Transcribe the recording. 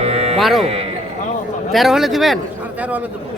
12, 13 হলে দিবেন?